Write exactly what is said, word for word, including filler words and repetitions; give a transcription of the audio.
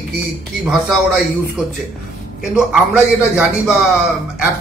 কি কি ভাষা ওরা ইউজ করছে, কিন্তু আমরা যেটা জানি বা।